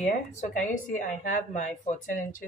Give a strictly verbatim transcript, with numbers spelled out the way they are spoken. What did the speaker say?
Here, so can you see I have my fourteen inches?